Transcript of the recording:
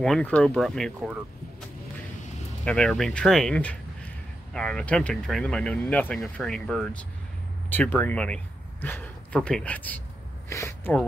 One crow brought me a quarter, and they are being trained. I'm attempting to train them. I know nothing of training birds to bring money for peanuts or.